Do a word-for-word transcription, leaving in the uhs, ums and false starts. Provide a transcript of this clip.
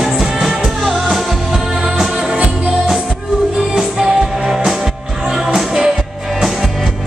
As I run my fingers through his hair, I don't care.